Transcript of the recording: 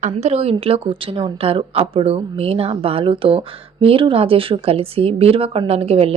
అందరూ ఇంట్లో కూర్చొని ఉంటారు. అప్పుడు మీనా బాలుతో, మీరు రాజేషు కలిసి బీరువా కొనడానికి వెళ్ళారు.